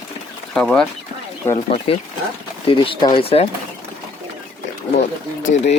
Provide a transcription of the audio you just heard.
খাবার কোয়েল পাখি 30টা হয়েছে। 30।